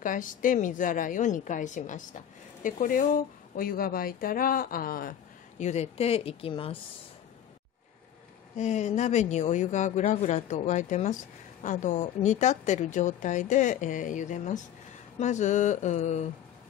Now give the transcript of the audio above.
回して水洗いを2回しました。でこれをお湯が沸いたら茹でていきます。鍋にお湯がぐらぐらと沸いてます。煮立ってる状態で、茹でます。まず